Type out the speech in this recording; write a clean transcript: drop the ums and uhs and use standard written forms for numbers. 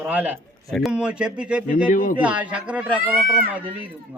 రాలే. చెప్పి చెప్పి చెప్పి ఆ సెక్రటరీ ఎక్కడ ఉంటారో మాకు తెలియదు.